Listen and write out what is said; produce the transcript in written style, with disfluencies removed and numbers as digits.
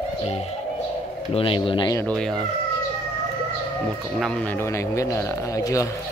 Đây. Đôi này vừa nãy là đôi 1 cộng 5 này, đôi này không biết là đã ấy chưa.